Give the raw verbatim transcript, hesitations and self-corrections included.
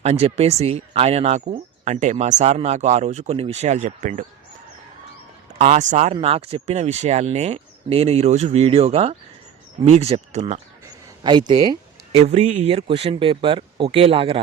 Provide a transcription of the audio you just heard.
అని చెప్పేసి ఆయన నాకు, అంటే మా సార్ నాకు ఆ రోజు కొన్ని విషయాలు చెప్పిండు. ఆ సార్ నాకు చెప్పిన విషయాలనే నేను ఈరోజు వీడియోగా మీకు చెప్తున్నా. అయితే every year question paper ఒకేలాగా.